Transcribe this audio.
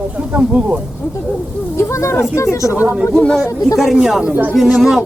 Що там було? І вона розказує, що Архітектор головний був на лікарняному, він не мав.